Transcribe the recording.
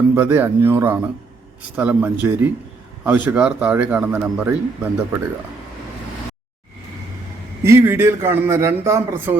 9,500 ആണ്. സ്ഥലം മഞ്ചേരി. ആവശ്യക്കാർ താഴെ കാണുന്ന നമ്പറിൽ ബന്ധപ്പെടുക. ഈ വീഡിയോയിൽ കാണുന്ന രണ്ടാം പ്രസവ.